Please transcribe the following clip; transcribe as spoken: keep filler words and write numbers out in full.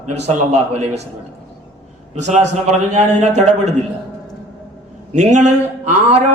നബി സല്ലല്ലാഹു അലൈഹി വസല്ലം. നബി സല്ലല്ലാഹു അലൈഹി വസല്ലം പറഞ്ഞു, ഞാൻ ഇതിനകത്ത് ഇടപെടുന്നില്ല. നിങ്ങൾ ആരോ.